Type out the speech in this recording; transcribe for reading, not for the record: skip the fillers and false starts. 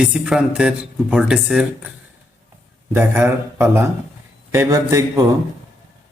DC প্রান্তের ভোল্টেজের দেখার পালা। এবার দেখব।